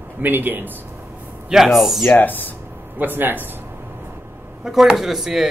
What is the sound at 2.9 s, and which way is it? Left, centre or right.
Speech, right.